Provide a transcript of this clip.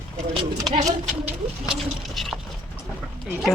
এইটা।